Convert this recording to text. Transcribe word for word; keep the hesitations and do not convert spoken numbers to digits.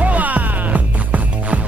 Boa!